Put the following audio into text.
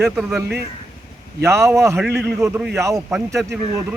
ಕ್ಷೇತ್ರದಲ್ಲಿ ಯಾವ ಹಳ್ಳಿಗಳಿಗೆ ಹೋದರೂ, ಯಾವ ಪಂಚಾಯತಿಗಳಿಗೆ ಹೋದರೂ.